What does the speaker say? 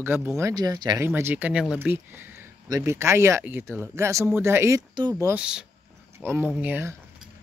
Gabung aja, cari majikan yang lebih lebih kaya gitu loh. Gak semudah itu, bos, ngomongnya.